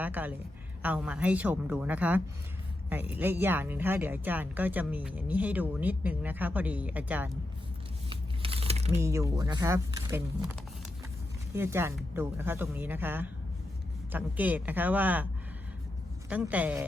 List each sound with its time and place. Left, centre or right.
0.0 s a woman's voice: centre
8.1 s crumpling: right
9.0 s speech: centre
11.5 s speech: centre
16.3 s a woman's voice: centre